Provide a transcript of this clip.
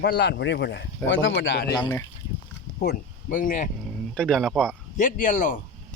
พันล้านพุ่นนี่พุ่นน่ะบ่ธรรมดาเด้ หลังเนี่ย พุ่นเบิ่งแน่ จักเดือนแล้วพ่อ 7 เดือนแล้ว